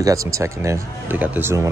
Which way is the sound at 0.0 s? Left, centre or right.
Centre.